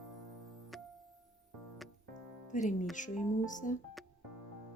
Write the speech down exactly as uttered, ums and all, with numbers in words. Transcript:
Перемішуємо усе.